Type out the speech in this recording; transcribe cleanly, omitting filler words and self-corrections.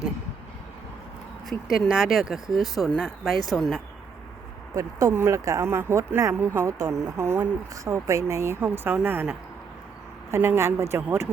เนี่ย Fichtennadeln ก็คือสนน่ะ ใบสนน่ะ เปิ้นต้มแล้วก็เอามาหดน้ำหื้อเฮาต๋อนเฮาเข้าไปในห้องซาวน่าน่ะ พนักงานเปิ้นจะหดหื้